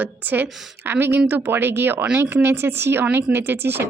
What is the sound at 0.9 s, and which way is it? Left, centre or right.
A woman's voice, right.